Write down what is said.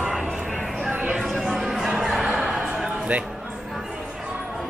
Đây.